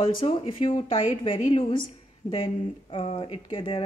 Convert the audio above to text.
Also, if you tie it very loose, then there